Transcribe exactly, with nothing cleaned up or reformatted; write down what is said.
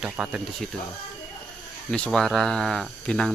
Sudah paten di situ. Ini suara binang.